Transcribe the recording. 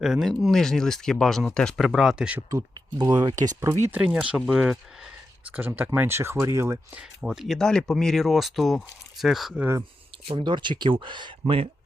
Нижні листки бажано теж прибрати, щоб тут було якесь провітрення, щоб, скажімо так, менше хворіли. От. І далі по мірі росту цих помідорчиків ми